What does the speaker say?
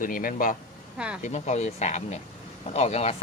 ตัวนี้แม่นบ่ ค่ะ ที่มันเข้าอยู่ 3 เนี่ย มันออกจังหวะ